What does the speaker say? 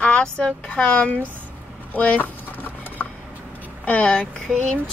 Also comes with cream.